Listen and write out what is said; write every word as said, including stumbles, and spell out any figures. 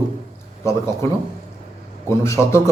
তবে কখনো কোনো সতর্ক।